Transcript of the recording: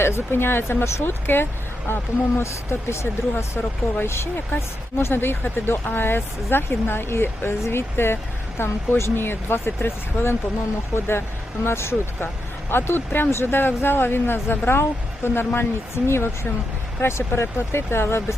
Зупиняються маршрутки, по-моєму, 152, 40 і ще якась. Можна доїхати до АЕС Західна і звідти там кожні 20-30 хвилин, по-моєму, ходить маршрутка. А тут прям з ЖД вокзала він нас забрав по нормальній ціні. В общем, краще переплатити, але без.